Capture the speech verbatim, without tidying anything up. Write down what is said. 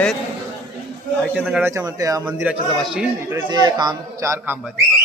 हरिश्चंद्रगडाच्या मध्ये मंदिराच्या जवळशी इकडे ते खांब, चार खांब आहेत, हे बघा.